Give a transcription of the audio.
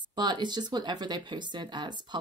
But it's just whatever they posted as public.